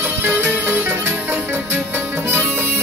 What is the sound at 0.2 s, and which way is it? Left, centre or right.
Music, right.